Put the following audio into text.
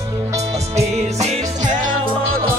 Az érzést elhallgat.